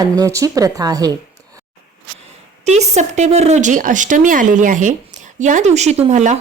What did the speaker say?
बांधण्याची प्रथा आहे. 30 सप्टेंबर रोजी अष्टमी आलेली आहे. या दिवशी तुम्हाला